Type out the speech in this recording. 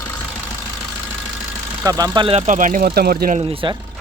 ఒక్క బంపర్లు తప్ప బండి మొత్తం ఒరిజినల్ ఉంది సార్.